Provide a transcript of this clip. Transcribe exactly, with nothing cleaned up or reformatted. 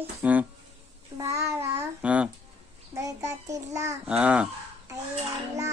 ಹ್ಮ್. ಬಾಳ. ಹಾ. ಬೇಕಾತಿಲ್ಲ. ಹಾ. ಅಯ್ಯಲ್ಲ.